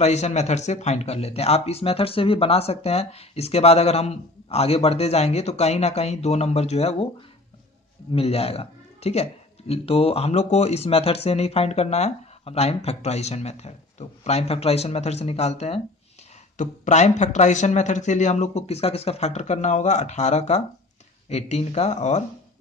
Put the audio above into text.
Factorisation method से find कर लेते हैं। आप इस मेथड से भी बना सकते हैं। इसके बाद अगर हम आगे बढ़ते जाएंगे तो कहीं ना कहीं दो नंबर जो है वो मिल जाएगा, ठीक है। तो हम लोग को इस मेथड से नहीं फाइंड करना है, prime factorisation method. तो prime factorisation method से निकालते हैं। तो prime factorisation method के लिए हम लोग को किसका किसका फैक्टर करना होगा, 18 का, 18 का और